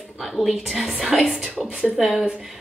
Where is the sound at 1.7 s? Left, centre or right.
Right.